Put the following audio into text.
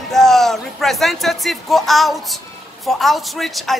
The representative go out for outreach. I